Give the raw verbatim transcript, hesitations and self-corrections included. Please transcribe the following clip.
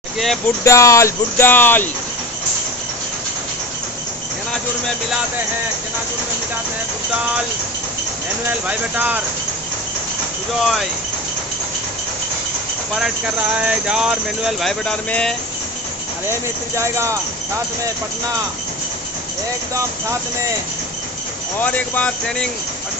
ये बुड्डाल बुड्डाल चनाचूर में मिलाते हैं, चनाचूर में मिलाते हैं बुड्डाल। मैनुअल वाइब्रेटर सुजॉय ऑपरेट कर रहा है इधर मैनुअल वाइब्रेटर में। अरे मिस्त्री जाएगा साथ में पटना, एकदम साथ में। और एक बार ट्रेनिंग।